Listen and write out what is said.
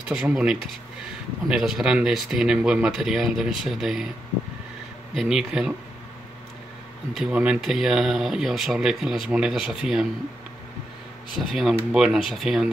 Estas son bonitas. Monedas grandes, tienen buen material, deben ser de níquel. Antiguamente ya os hablé que las monedas se hacían buenas, se hacían.